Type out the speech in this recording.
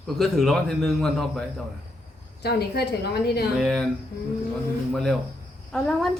ก็คือถือรางวัลที่หนึ่งวันต่อไปเจ้าน่ะ เจ้านี่เคยถึงรางวัลที่หนึ่ง แมนถือรางวัลที่หนึ่งมาแล้ว เอารางวัล